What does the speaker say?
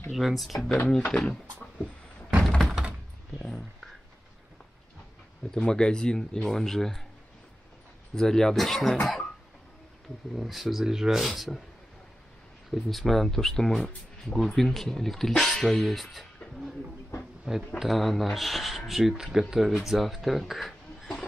Женский dormitory. Так. Это магазин, и он же зарядочная. Тут у нас все заряжается. Хоть несмотря на то, что мы в глубинке, электричество есть. Это наш джит готовит завтрак.